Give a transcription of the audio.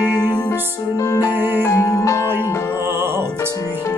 So name I love to hear.